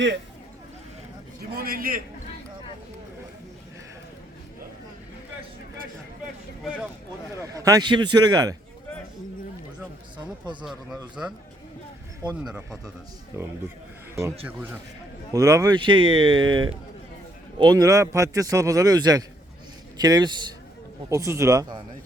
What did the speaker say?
Limon 50. Ha şimdi söyle gari. Hocam salı pazarına özel 10 lira patates. Tamam dur. Çek hocam. Fotoğrafı şey 10 lira patates salı pazarı özel. Kereviz 30 lira. Tane.